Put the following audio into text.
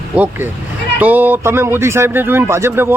okay, તો તમે મોદી સાહેબને જોઈને ભાજપને વોટ